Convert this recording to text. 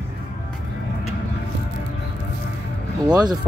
But why is the